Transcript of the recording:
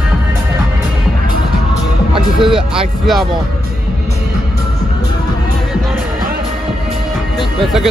I can see the ice level. Let's look at